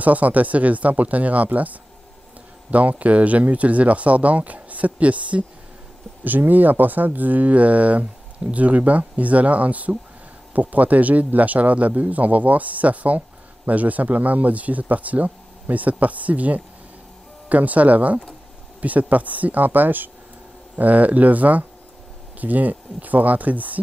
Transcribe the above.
Ressorts sont assez résistants pour le tenir en place. Donc, j'aime mieux utiliser le ressort. Donc, cette pièce-ci, j'ai mis en passant du ruban isolant en dessous pour protéger de la chaleur de la buse. On va voir si ça fond. Ben, je vais simplement modifier cette partie-là. Mais cette partie-ci vient comme ça à l'avant. Puis cette partie-ci empêche le vent qui va rentrer d'ici.